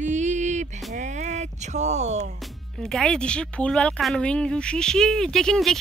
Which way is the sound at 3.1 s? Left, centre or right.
Left.